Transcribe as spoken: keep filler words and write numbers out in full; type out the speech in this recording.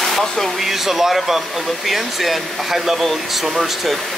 Also, we use a lot of um, Olympians and high-level elite swimmers to